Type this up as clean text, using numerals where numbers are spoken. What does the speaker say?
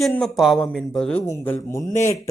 ஜென்ம பாவம் என்பது உங்கள் முன்னேற்ற.